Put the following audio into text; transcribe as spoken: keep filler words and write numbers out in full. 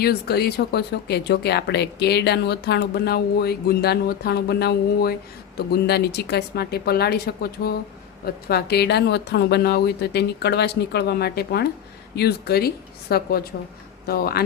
Use કરી શકો છો કે જો કે આપણે કેરડાનું અથાણું બનાવવું હોય, ગુંદાનું અથાણું બનાવવું હોય તો ગુંદાની ચિકાસ માટે પલાળી શકો છો, અથવા કેરડાનું અથાણું બનાવવું હોય તો તેની કડવાશ નીકળવા માટે પણ યુઝ કરી શકો છો. તો.